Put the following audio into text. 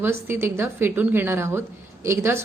व्यवस्थित एकदा फेटून घेणार आहोत. एकदाच.